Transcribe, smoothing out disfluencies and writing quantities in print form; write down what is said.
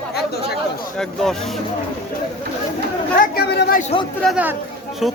1.10। 1.10। একেবারে ভাই 70,000।